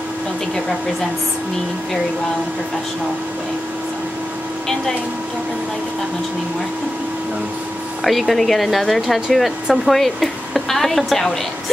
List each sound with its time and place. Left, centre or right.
8.0 s speech: centre